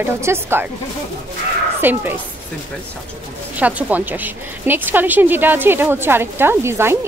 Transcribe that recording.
এটা হচ্ছে skirt, same price 750। Next collection যেটা আছে এটা হচ্ছে আরেকটা ডিজাইন।